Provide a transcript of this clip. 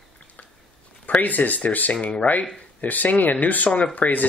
Praises they're singing, right? They're singing a new song of praises.